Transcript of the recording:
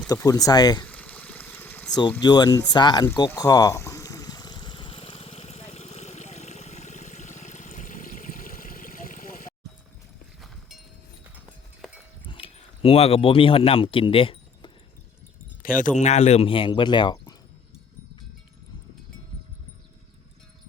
ตะพุ้นใส่ สูบอยู่อันสระอันกกข้อ งัวก็บ่มีฮอดน้ำกินเด้ แถวทุ่งนาเริ่มแห้งเบิดแล้ว